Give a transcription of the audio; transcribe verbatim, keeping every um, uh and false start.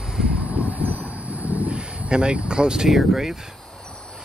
Am I close to your grave?